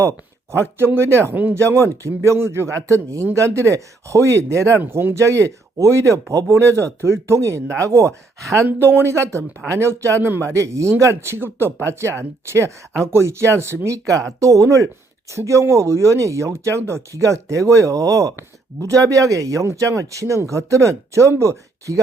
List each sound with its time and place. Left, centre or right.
0.9 s speech: right
1.5 s speech: right
4.8 s speech: right
5.2 s speech: right
8.6 s speech: right
10.5 s speech: right
14.3 s speech: right